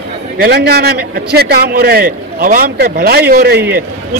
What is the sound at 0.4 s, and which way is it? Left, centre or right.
A man's voice, right.